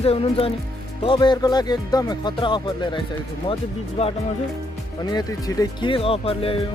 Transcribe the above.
चाहिँ हुनुहुन्छ नि, तपाईँहरूको लागि एकदमै खतरा अफर लिएर आइसकेको छु। म चाहिँ बिच बाटोमा छु अनि यति छिटै के अफर ल्यायो।